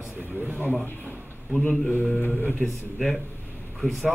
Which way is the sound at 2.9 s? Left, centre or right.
Centre.